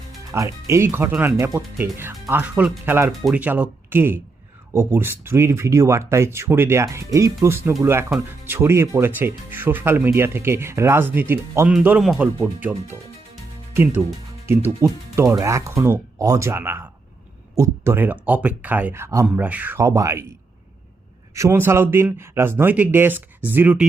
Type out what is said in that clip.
আর এই ঘটনার নেপথ্যে আসল খেলার পরিচালক কে? অপুর স্ত্রীর ভিডিও বার্তায় ছুড়ে দেয়া এই প্রশ্নগুলো এখন ছড়িয়ে পড়েছে সোশ্যাল মিডিয়া থেকে রাজনীতির অন্দরমহল পর্যন্ত। কিন্তু কিন্তু উত্তর এখনও অজানা। উত্তরের অপেক্ষায় আমরা সবাই। সুমন সালাউদ্দিন, রাজনৈতিক ডেস্ক, জিরো।